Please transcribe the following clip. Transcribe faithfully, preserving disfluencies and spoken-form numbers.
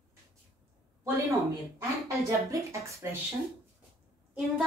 Polynomial, an algebraic expression in the